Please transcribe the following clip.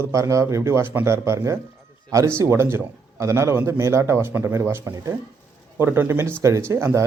பாருங்கள் எப்படி வாஷ் பண்ணுறாரு பாருங்கள். அரிசி உடஞ்சிரும். அதனால் வந்து மேலாட்டாக வாஷ் பண்ணுற மாதிரி வாஷ் பண்ணிவிட்டு ஒரு 20 மினிட்ஸ் கழித்து அந்த.